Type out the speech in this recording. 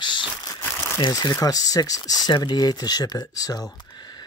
And it's going to cost $6.78 to ship it. So.